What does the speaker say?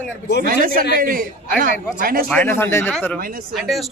Minus అంటే minus అంటే ఏం చెప్తారు? మైనస్. అంటే.